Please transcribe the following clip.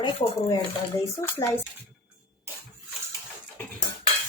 આપણે કોપરું એડ કરી દઈશું સ્લાઈસ.